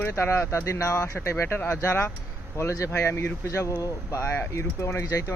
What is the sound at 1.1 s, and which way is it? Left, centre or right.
Speech, left.